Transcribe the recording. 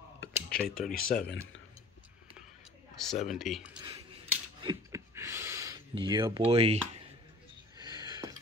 But the J37, 70. Yeah, boy.